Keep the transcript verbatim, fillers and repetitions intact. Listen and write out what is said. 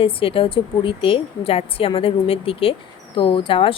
সেটা হচ্ছে পুরীতে যাচ্ছি আমাদের রুমের দিকে। তো যাওয়ার।